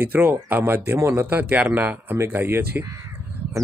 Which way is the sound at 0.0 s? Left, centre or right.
Right.